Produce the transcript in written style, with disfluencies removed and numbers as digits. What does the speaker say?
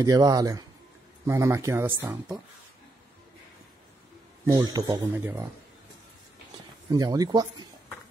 Medievale, ma è una macchina da stampa, molto poco medievale. Andiamo di qua.